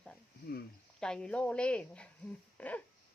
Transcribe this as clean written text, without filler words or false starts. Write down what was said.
ซั่น ใจโลเล